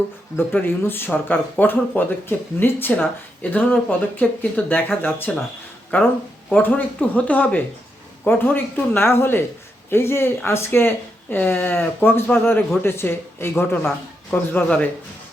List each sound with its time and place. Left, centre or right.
0.3 s speech: left
14.3 s speech: left